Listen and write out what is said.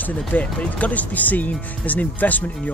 In a bit, but it's got to be seen as an investment in your